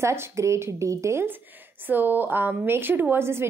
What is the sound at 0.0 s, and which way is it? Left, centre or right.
A woman's voice, right.